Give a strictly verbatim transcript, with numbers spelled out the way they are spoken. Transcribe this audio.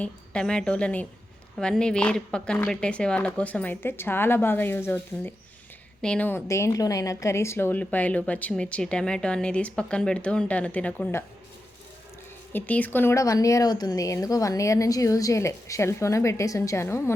టమాటోలని అవన్నీ వేరు పక్కన పెట్టేసే వాళ్ళ కోసం అయితే చాలా బాగా యూజ్ అవుతుంది. నేను దేంట్లోనైనా కర్రీస్లో ఉల్లిపాయలు, పచ్చిమిర్చి, టమాటో అన్నీ తీసి పక్కన పెడుతూ ఉంటాను తినకుండా. ఇది తీసుకొని కూడా వన్ ఇయర్ అవుతుంది. ఎందుకో వన్ ఇయర్ నుంచి యూజ్ చేయలే, షెల్ఫ్లోనే పెట్టేసి ఉంచాను.